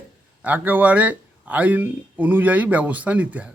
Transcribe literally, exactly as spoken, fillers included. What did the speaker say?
একেবারে আইন অনুযায়ী ব্যবস্থা নিতে হবে।